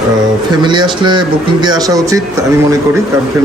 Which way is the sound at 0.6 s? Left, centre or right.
Centre.